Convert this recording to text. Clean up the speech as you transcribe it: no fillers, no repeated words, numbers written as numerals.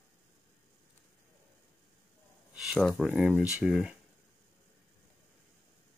Sharper image here.